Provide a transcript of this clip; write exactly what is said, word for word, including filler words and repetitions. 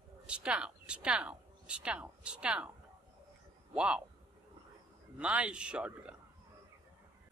Scout, scout, scout, scout. Wow, nice shotgun.